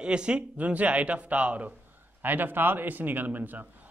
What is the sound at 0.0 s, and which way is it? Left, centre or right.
Speech, centre.